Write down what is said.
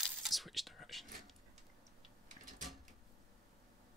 Switch direction.